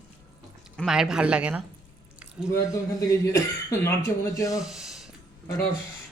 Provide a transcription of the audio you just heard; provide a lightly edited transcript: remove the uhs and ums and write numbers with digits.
মায়ের ভাল লাগে না। পুরো একদম এখান থেকে ইয়ে নামছে, মনে হচ্ছে আমার একটা।